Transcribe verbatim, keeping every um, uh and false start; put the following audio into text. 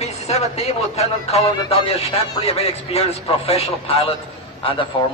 P C seven team, Lieutenant Colonel Daniel Stämpfli, a very experienced professional pilot and a former